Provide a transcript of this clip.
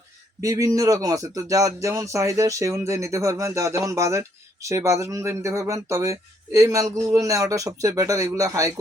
বিভিন্ন রকম আছে। তো যার যেমন চাহিদা সেই অনুযায়ী নিতে পারবেন, যার যেমন বাজেট সেই বাজেট অনুযায়ী নিতে পারবেন। তবে এই মালগুলো নেওয়াটা সবচেয়ে বেটার, এগুলো হাই।